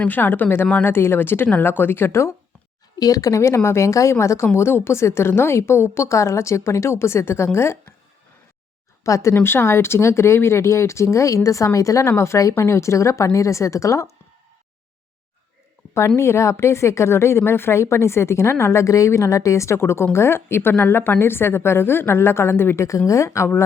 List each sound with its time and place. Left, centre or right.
0.0 s a woman's voice: left
3.0 s a woman's voice: left
9.0 s speech: left
9.4 s a woman's voice: left
16.0 s a woman's voice: left